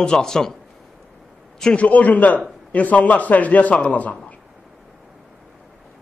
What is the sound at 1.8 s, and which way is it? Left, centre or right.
A man's voice, left.